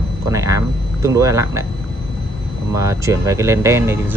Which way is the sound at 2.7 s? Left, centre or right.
Centre.